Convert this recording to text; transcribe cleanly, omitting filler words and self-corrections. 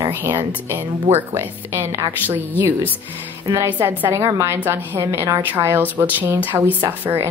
Our hand and work with and actually use. And then I said, setting our minds on him in our trials will change how we suffer.